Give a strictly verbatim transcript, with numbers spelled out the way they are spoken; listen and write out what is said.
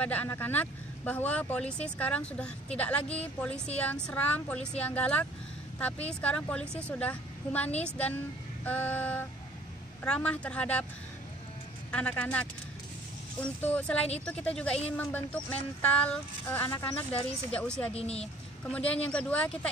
Pada anak-anak bahwa polisi sekarang sudah tidak lagi polisi yang seram, polisi yang galak, tapi sekarang polisi sudah humanis dan eh, ramah terhadap anak-anak. Untuk selain itu, kita juga ingin membentuk mental eh, anak-anak dari sejak usia dini. Kemudian yang kedua, kita